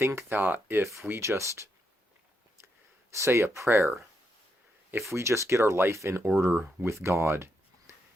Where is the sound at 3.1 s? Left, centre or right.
Right.